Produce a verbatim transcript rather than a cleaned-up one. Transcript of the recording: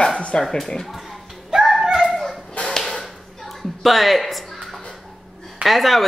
About to start cooking. But as I was